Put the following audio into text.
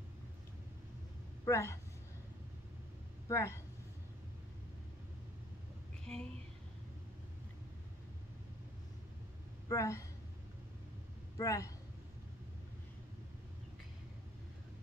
Breath, breath. Okay. Breath, breath. Okay.